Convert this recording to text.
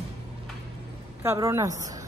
Cabronas.